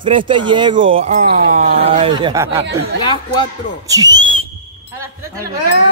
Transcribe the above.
3 te llego. Ay. Las 4. A las 3 de la mañana.